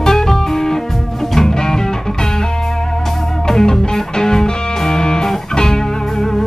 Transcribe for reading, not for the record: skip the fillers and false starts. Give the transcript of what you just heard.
(no speech)